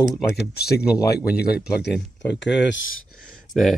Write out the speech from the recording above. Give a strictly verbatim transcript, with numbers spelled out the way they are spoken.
Like a signal light when you got it plugged in. Focus there.